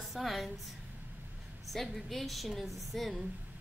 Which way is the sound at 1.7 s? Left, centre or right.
Centre.